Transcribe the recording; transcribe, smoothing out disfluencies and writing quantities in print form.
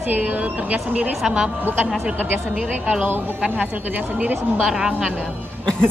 Hasil kerja sendiri sama bukan hasil kerja sendiri. Kalau bukan hasil kerja sendiri sembarangan ya.